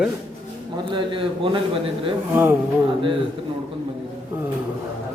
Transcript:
ಮೊದಲು ಅಲ್ಲಿ ಫೋನಲ್ಲಿ ಬಂದಿದ್ರು. ಹಾಂ ಹಾಂ ಅದೇ ನೋಡ್ಕೊಂಡು ಬಂದಿದ್ರು. ಹಾಂ.